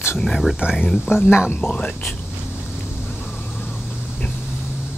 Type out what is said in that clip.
And everything, but not much.